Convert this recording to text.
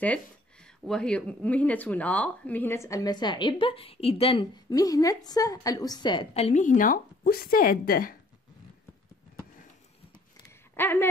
وهي مهنتنا مهنة المتاعب. إذن مهنة الأستاذ، المهنة أستاذ. أعمل.